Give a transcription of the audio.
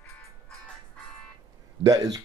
That is.